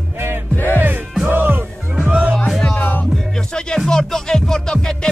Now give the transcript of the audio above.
En 3, 2, 1. Yo soy el gordo que te